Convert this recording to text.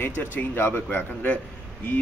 Nature change ಆಗಬೇಕು. ಯಾಕಂದರೆ ಈ